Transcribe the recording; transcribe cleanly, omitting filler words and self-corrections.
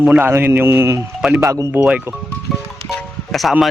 Muna anuhin yung panibagong buhay ko. Kasama.